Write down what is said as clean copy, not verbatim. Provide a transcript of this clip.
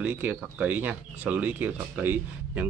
Lý keo thật kỹ nha, xử lý keo thật kỹ. Những.